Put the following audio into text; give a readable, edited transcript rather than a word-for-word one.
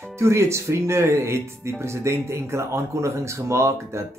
Toe reeds, vriende, het die president enkele aankondigings gemaak dat